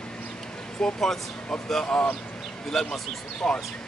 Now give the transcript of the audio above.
Four parts of the leg muscles, the quads.